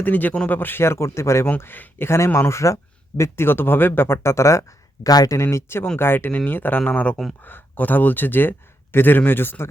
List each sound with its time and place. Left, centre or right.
0.0 s speech: left
1.5 s speech: left
5.0 s speech: left